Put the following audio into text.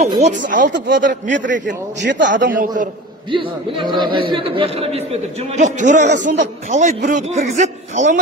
36 квадрат метр екен, жеті адам отыр. 5, мына қарай 5 метр, бұ қарай 5 метр, 20. Жоқ, төраға сонда қалай біреуді кіргізеді, қаламай?